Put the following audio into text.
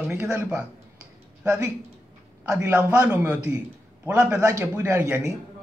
κτλ. Δηλαδή, αντιλαμβάνομαι ότι πολλά παιδάκια που είναι Αριανοί.